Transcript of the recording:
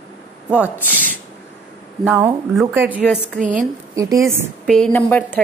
Watch. Now look at your screen. It is page number